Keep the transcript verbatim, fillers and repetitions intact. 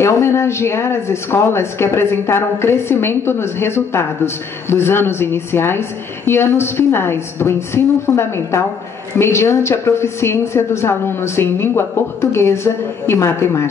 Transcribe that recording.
É homenagear as escolas que apresentaram crescimento nos resultados dos anos iniciais e anos finais do ensino fundamental mediante a proficiência dos alunos em língua portuguesa e matemática.